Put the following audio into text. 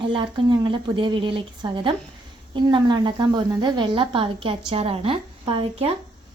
എല്ലാവർക്കും ഞങ്ങളുടെ പുതിയ വീഡിയോയിലേക്ക് സ്വാഗതം. ഇന്ന് നമ്മൾ ഉണ്ടാക്കാൻ പോകുന്നത് വെള്ള പാവയ്ക്ക അച്ചാറാണ്. പാവയ്ക്ക